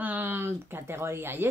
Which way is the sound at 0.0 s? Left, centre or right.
Right.